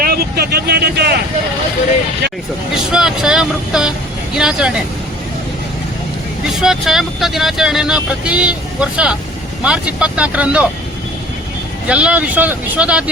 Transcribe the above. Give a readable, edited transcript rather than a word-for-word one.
ಮುಕ್ತ ಕರ್ನಾಟಕ. ವಿಶ್ವ ಕ್ಷಯಮುಕ್ತ ದಿನಾಚರಣೆ. ವಿಶ್ವ ಕ್ಷಯಮುಕ್ತ ದಿನಾಚರಣೆಯನ್ನು ಪ್ರತಿ ವರ್ಷ ಮಾರ್ಚ್ 24ರಂದು ಎಲ್ಲ ವಿಶ್ವದಾದ್ಯಂತ.